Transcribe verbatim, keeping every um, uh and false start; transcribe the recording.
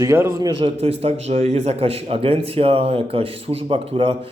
Ja rozumiem, że to jest tak, że jest jakaś agencja, jakaś służba, która